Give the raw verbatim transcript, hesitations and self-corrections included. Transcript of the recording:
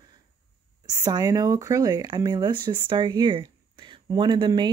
Cyanoacrylate. I mean, let's just start here. One of the main